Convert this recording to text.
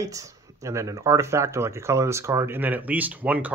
And then an artifact or like a colorless card, and then at least one card.